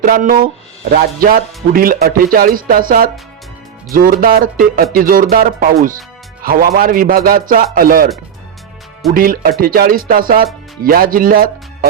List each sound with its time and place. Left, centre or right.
0.0 s speech: right
9.1 s speech: right